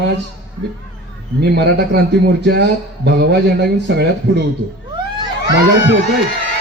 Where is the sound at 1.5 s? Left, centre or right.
Right.